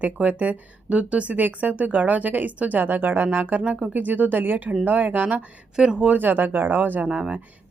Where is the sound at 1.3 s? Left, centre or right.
Right.